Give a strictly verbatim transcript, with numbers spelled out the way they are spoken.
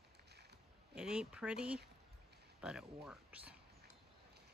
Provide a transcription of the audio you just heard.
It ain't pretty, but it works.